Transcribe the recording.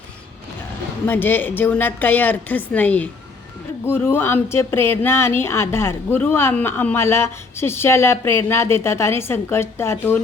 म्हणजे जीवनात काही अर्थच नाही आहे. गुरु आमचे प्रेरणा आणि आधार. गुरु आम्हाला शिष्याला प्रेरणा देतात आणि संकटातून.